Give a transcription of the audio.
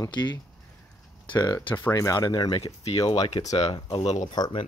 Funky to frame out in there and make it feel like it's a little apartment.